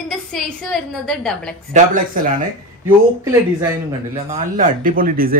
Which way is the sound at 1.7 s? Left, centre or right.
Right.